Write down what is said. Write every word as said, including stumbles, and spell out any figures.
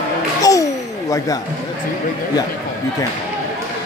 Oh, like that. That's it right there. Yeah, you can't call that.